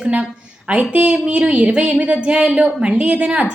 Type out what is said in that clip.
అయితే మీరు 28 అధ్యాయాల్లో మళ్ళీ ఏదైనా